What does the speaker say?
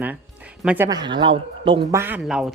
นะ มันจะมาหาเราตรงบ้านเรา